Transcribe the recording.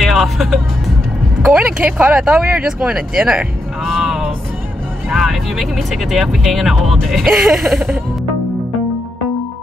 Day off. Going to Cape Cod, I thought we were just going to dinner. Oh, nah, if you're making me take a day off, we hanging out all day.